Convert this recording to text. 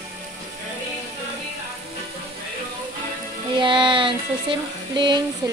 Ayan, so simpleng.